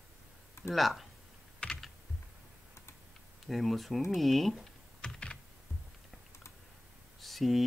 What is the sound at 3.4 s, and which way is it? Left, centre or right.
Speech, centre.